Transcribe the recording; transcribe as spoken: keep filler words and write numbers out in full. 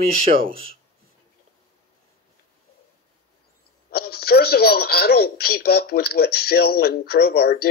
Shows? Uh, first of all, I don't keep up with what Phil and Crowbar do.